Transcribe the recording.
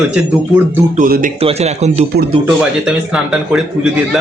হচ্ছে দুপুর 2টো, তো দেখতে পাচ্ছেন এখন দুপুর 2টো বাজে। তো আমি স্নান টান করে পুজো দিয়ে দিলাম।